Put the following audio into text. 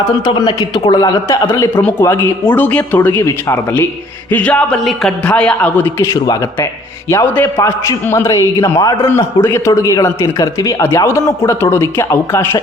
ಸ್ವಾತಂತ್ರ್ಯವನ್ನು ಕಿತ್ತುಕೊಳ್ಳಲಾಗುತ್ತೆ. ಅದರಲ್ಲಿ ಪ್ರಮುಖವಾಗಿ ಉಡುಗೆ ತೊಡುಗೆ ವಿಚಾರದಲ್ಲಿ ಹಿಜಾಬಲ್ಲಿ ಕಡ್ಡಾಯ ಆಗೋದಿಕ್ಕೆ ಶುರುವಾಗುತ್ತೆ. ಯಾವುದೇ ಪಾಶ್ಚಿಮ ಅಂದರೆ ಈಗಿನ ಮಾಡರ್ನ್ ಉಡುಗೆ ತೊಡುಗೆಗಳಂತ ಏನು ಕರಿತೀವಿ, ಅದ್ಯಾವುದನ್ನು ಕೂಡ ತೊಡೋದಿಕ್ಕೆ ಅವಕಾಶ.